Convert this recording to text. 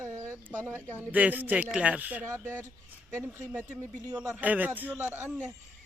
Bana yani Destekler. Benimle beraber benim kıymetimi biliyorlar. Hatta diyorlar anne.